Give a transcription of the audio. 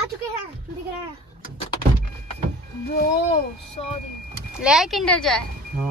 आ चुके हैं, दिख रहा है। Bro sorry. ले आए किंडर जॉय।